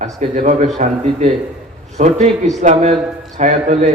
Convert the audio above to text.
আজকে যেভাবে শান্তিতে সঠিক ইসলামের ছায়াতলে।